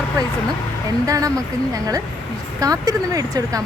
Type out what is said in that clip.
Surprise ഒന്നും എന്താണ് നമുക്ക് ഞങ്ങൾ കാത്തിരുന്ന് മേടിച്ചെടുക്കാൻ.